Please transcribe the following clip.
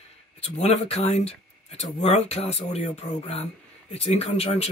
It's one of a kind. It's a world-class audio program. It's in conjunction